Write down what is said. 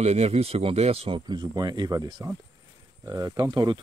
Les nervures secondaires sont plus ou moins évanescentes. Quand on